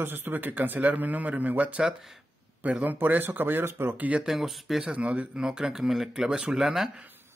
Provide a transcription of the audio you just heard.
Entonces tuve que cancelar mi número y mi WhatsApp. Perdón por eso, caballeros, pero aquí ya tengo sus piezas. No crean que me le clavé su lana.